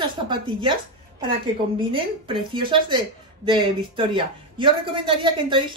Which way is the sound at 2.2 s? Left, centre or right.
Right.